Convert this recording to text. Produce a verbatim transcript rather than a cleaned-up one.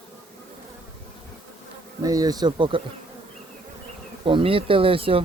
Ми її все пока... помітили все.